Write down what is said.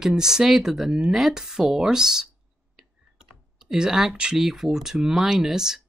We can say that the net force is actually equal to minus